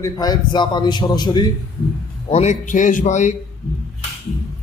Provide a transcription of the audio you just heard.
5 জাপানি সরাসরি, অনেক ফ্রেশ বাইক।